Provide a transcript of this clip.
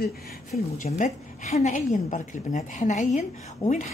في المجمد. حنعين برك البنات، حنعين وين.